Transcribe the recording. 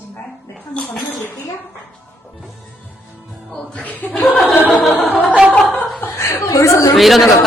네, 한번 건네볼게요. 벌써 왜 이러는 걸까?